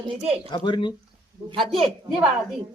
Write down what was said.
दे. हा, बरणी. हा, दे दे बाळा दे.